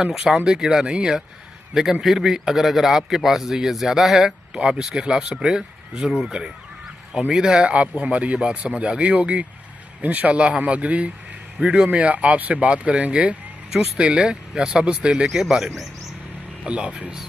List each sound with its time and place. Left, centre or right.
0.0 s a man's voice: centre
7.7 s speech: right
13.7 s speech: centre
15.2 s a man's voice: centre
16.6 s speech: right